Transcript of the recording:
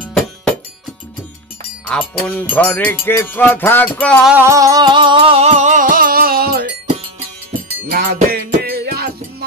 আপন ঘরে কে কথা কয় না জেনে।